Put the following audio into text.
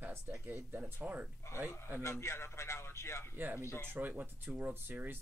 Past decade, then it's hard, right? I mean, Yeah, not to my knowledge, yeah. Yeah, I mean, Detroit went to 2 World Series.